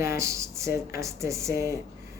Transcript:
আসতেছে।